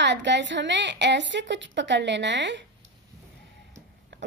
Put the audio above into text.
Guys हमें ऐसे कुछ पकड़ लेना है।